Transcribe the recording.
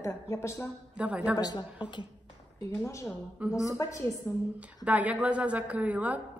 Да, я пошла. я Давай, давай. Пошла. Окей. Я нажала. У нас все по-честному. Да, я глаза закрыла.